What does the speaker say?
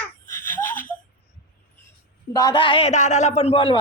दादा आहे, दादाला पण बोलवा.